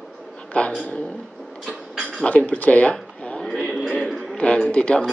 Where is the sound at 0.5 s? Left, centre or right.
Left.